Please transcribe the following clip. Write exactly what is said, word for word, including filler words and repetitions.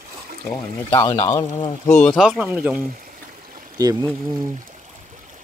Chỗ này nó trời nở nó thưa thớt lắm, nói chung chìm.